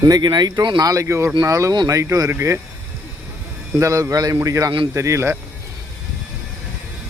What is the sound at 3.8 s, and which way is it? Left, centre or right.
Speech, right.